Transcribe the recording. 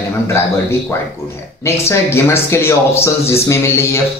mm driver भी quite good है। Next है गेमर्स के लिए ऑप्शंस, जिसमें मिल रही है।